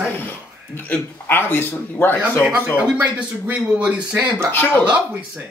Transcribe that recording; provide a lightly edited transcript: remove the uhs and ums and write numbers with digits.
Obviously, right. Yeah, I mean, we may disagree with what he's saying, but I love what he's saying.